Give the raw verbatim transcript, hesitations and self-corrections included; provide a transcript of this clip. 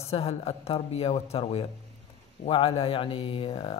سهل التربية والترويض، وعلى يعني.